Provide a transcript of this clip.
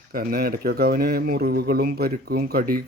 കാരണം ഇടയ്ക്കൊക്കെ അവന് മുറിവുകളും പരുക്കും കടി.